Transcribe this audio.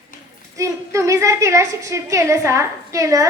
तुम्ही जर तिला शिक्षित केलं.